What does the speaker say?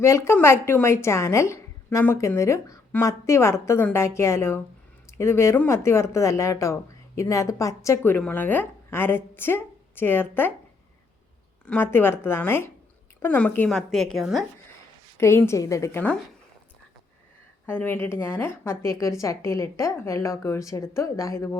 Welcome back to my channel. നമുക്കിന്നൊരു മത്തി വറുത്തതുണ്ടാക്കിയാലോ? ഇത് വെറും മത്തി വറുത്തതല്ല കേട്ടോ. ഇതിനകത്ത് പച്ചക്കുരുമുളക് അരച്ച് ചേർത്ത് മത്തി വറുത്തതാണേ. അപ്പം നമുക്ക് ഈ മത്തിയൊക്കെ ഒന്ന് ക്ലീൻ ചെയ്തെടുക്കണം. അതിന് വേണ്ടിയിട്ട് ഞാൻ മത്തിയൊക്കെ ഒരു ചട്ടിയിലിട്ട് വെള്ളമൊക്കെ ഒഴിച്ചെടുത്തു. ഇതാ.